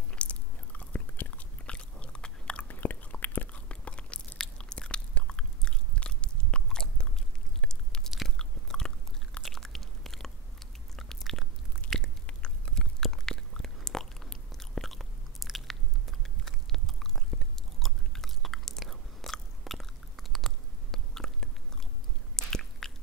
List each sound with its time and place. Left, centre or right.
0.1 s biting: centre